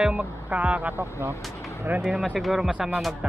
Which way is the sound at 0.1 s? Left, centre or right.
Right.